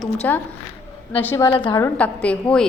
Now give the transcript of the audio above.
तुमच्या नशिबाला झाडून टाकते. होय.